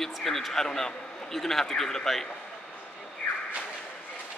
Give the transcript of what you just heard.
It's spinach, I don't know. You're gonna have to give it a bite.